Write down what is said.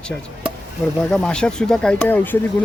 अच्छा, बरं. बघा, माशात सुद्धा काही काही औषधी गुण.